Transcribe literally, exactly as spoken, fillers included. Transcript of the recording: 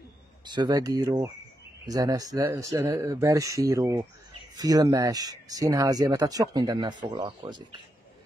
Szövegíró, zene, zene, versíró, filmes, színházi, tehát sok mindennel foglalkozik.